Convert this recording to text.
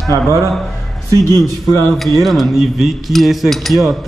Agora, seguinte, fui lá no Vieira, mano, e vi que esse aqui, ó,